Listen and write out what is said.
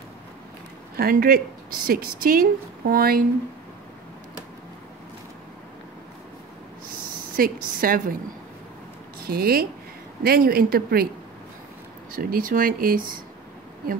116.67. Okay, then you interpret. So this one is yang